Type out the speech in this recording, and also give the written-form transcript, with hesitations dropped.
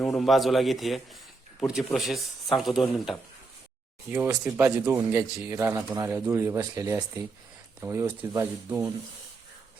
निवडून बाजूला घेते. पुढची प्रोसेस सांगतो 2 मिनिटात. व्यवस्थित भाजी धुवून घ्यायची. रानातून आल्यावर धुळी बसलेली असते, त्यामुळे व्यवस्थित भाजी धुवून.